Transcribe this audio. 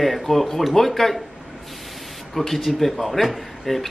ここにもう一回こうキッチンペーパーをね、ピ